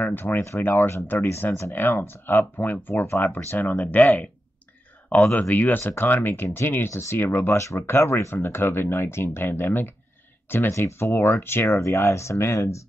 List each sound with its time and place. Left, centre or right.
0.0 s speech: left
5.3 s speech: left
11.8 s speech: left